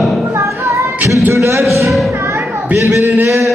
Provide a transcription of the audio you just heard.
Kültürler birbirini.